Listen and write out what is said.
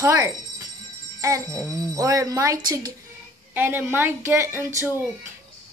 Heart, and or it might get into.